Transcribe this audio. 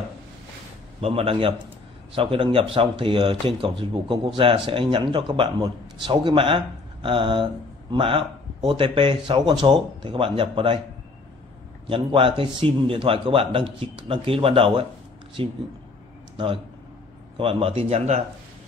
Bấm vào đăng nhập. Sau khi đăng nhập xong thì trên cổng dịch vụ công quốc gia sẽ nhắn cho các bạn 6 cái mã OTP 6 con số, thì các bạn nhập vào đây, nhắn qua cái sim điện thoại các bạn đăng ký ban đầu ấy, sim. Rồi các bạn mở tin nhắn ra.